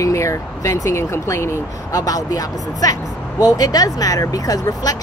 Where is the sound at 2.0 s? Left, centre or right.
Left.